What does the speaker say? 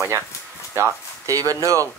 Nha. Đó, thì bình thường.